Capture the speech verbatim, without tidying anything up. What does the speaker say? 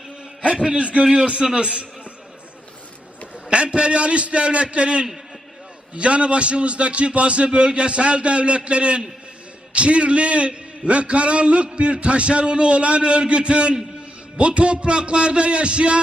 Hepiniz görüyorsunuz. Emperyalist devletlerin, yanı başımızdaki bazı bölgesel devletlerin kirli ve karanlık bir taşeronu olan örgütün bu topraklarda yaşayan